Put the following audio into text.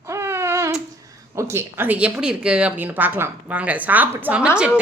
Okay, அது எப்படி இருக்குது அப்படின்னு பார்க்கலாம் வாங்க. சமைச்சிட்டு.